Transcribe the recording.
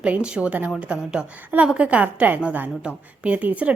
Plain shoe തന്നെ കൊണ്ട് തന്നു കേട്ടോ. അത് അവൾക്ക് കറക്റ്റായിരുന്നു താനും കേട്ടോ. പിന്നെ തിരിച്ച്.